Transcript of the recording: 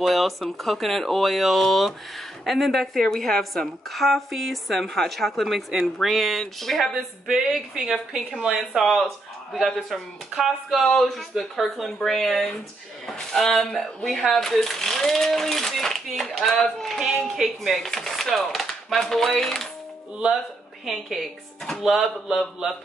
Oil, some coconut oil, and then back there we have some coffee, some hot chocolate mix, and ranch. We have this big thing of pink Himalayan salt. We got this from Costco. It's just the Kirkland brand. We have this really big thing of pancake mix. So my boys love pancakes. Love, love, love.